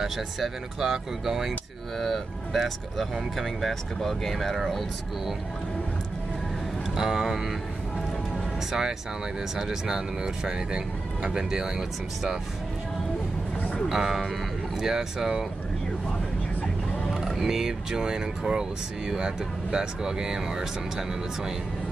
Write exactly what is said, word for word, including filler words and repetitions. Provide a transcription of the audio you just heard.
At seven o'clock, we're going to a basket, the homecoming basketball game at our old school. Um, sorry I sound like this. I'm just not in the mood for anything. I've been dealing with some stuff. Um, yeah, so uh, me, Julian, and Coral will see you at the basketball game or sometime in between.